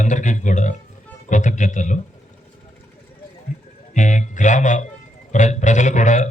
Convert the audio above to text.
అందరికీ కూడా కృతజ్ఞతలు. ఈ గ్రామ ప్రజలు కూడా.